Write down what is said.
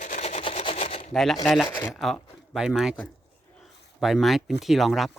ได้ละได้ละเดี๋ยวเอาใบไม้ก่อน ใบไม้เป็นที่รองรับ